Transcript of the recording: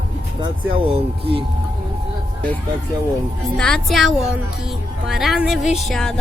Stacja Łąki. Stacja Łąki. Stacja Łąki. Barany wysiada.